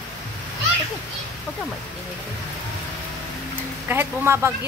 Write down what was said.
Okay, huwag ka maingay. Kahit bumabagyo.